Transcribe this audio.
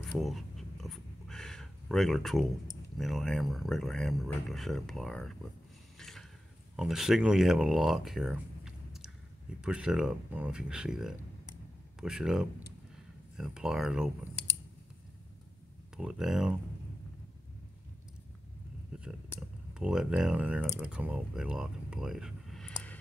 Full regular tool, you know, hammer, regular hammer, regular set of pliers. But on the signal, you have a lock here. You push that up. I don't know if you can see that. Push it up, and the pliers open. Pull it down. Pull that down, and they're not going to come up. They lock in place.